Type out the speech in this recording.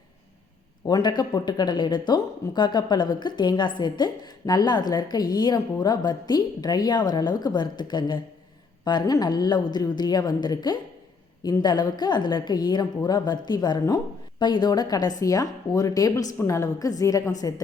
1.5 cup பொட்டுக்கடலை எடுத்தோம். 3/4 cup அளவுக்கு தேங்காய் சேர்த்து நல்லா அதில் இருக்க ஈரம் பூரா வற்றி ட்ரை ஆகிற அளவுக்கு வறுத்துக்கங்க. பாருங்கள், நல்லா உதிரி உதிரியாக வந்திருக்கு. இந்த அளவுக்கு அதில் இருக்க ஈரம் பூரா வற்றி வரணும். இப்போ இதோட கடைசியாக 1 டேபிள் ஸ்பூன் அளவுக்கு சீரகம் சேர்த்து.